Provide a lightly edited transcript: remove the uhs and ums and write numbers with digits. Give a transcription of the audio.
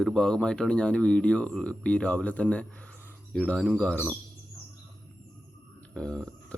ഒരു ഭാഗമായിട്ടാണ് ഞാൻ വീഡിയോ ഈ രാവിലെ തന്നെ ഇടാനും കാരണം.